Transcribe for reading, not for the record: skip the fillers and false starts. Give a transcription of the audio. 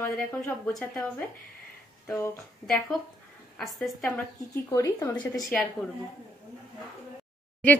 আমাদের এখন সব গোছাতে হবে। তো দেখো আস্তে আস্তে আমরা কি কি করি তোমাদের সাথে শেয়ার করব। যে।